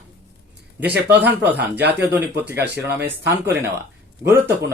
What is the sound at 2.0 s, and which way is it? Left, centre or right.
Speech, centre.